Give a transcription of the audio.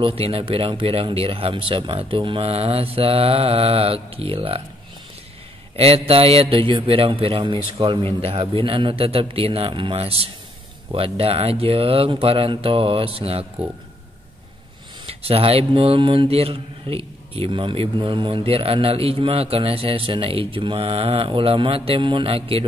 Tina pirang-pirang dirham sab'atu masakila eta ya 7 pirang-pirang miskol min dahabin anu tetep tina emas. Wada ajeng parantos ngaku saha Ibnul Mundir, Imam Ibnul Mundir anal ijma kana sanesna ijma ulama temun akid.